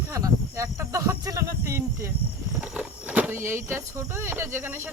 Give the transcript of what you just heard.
খানা একটা তো হচ্ছিল না, তিনটে। তো এইটা ছোট, এটা যেখানে।